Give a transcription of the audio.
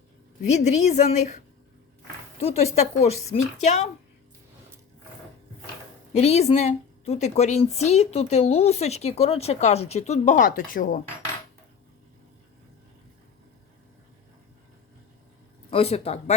Відрізаних. Тут ось також сміття різне. Тут і корінці, тут і лусочки, коротше кажучи, тут багато чого. Ось отак.